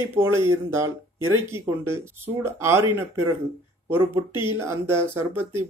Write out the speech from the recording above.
போல இருந்தால் இறக்கி கொண்டு சூடு ஆறின பிறகு ஒரு புட்டியில் அந்த சர்பத்தை.